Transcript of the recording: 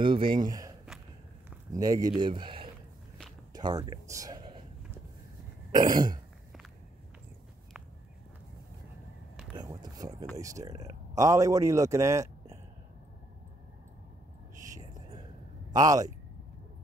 Moving negative targets. Now, what the fuck are they staring at? Ollie, what are you looking at? Shit. Ollie.